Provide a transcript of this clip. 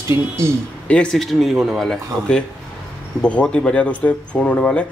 E। A16e होने वाला है। हाँ। ओके, बहुत ही बढ़िया दोस्तों फ़ोन होने वाला है।